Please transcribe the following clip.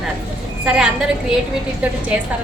సరే, అందరూ క్రియేటివిటీ తోటి చేస్తారు.